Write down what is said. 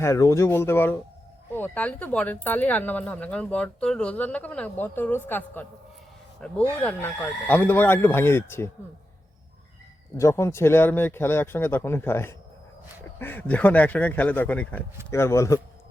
হ্যাঁ, রোজও বলতে পারো। ও তাহলে তো বরের, তাহলে রান্না বান্না হবে না, কারণ বর তো রোজ রান্না করবে না, বর তো রোজ কাজ করবে আর বউ রান্না করবে। আমি তোমাকে আরেকটু ভাঙিয়ে দিচ্ছি। যখন ছেলে আর মেয়ে খেলে একসঙ্গে তখনই খায়, যখন একসঙ্গে খেলে তখনই খায়। এবার বলো।